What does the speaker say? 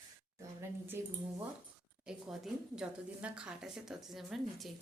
তো আমরা নিচেই ঘুমোবো এই কদিন, যতদিন না খাট আছে ততদিন আমরা নিচেই।